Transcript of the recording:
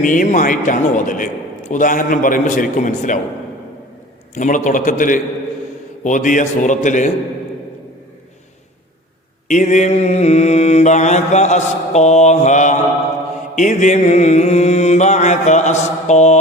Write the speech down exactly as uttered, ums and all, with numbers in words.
മീമായിട്ടാണ് ഓതല്. ഉദാഹരണം പറയുമ്പോൾ ശരിക്കും മനസ്സിലാവും. നമ്മൾ തുടക്കത്തിൽ ഓതിയ സൂറത്തിൽ ഇതിം ബഅസ അസ്ഖാഹ, ഇതിം ബഅസ അസ്ഖാഹ.